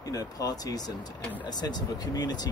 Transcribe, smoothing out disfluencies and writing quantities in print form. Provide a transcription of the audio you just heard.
parties and a sense of a community.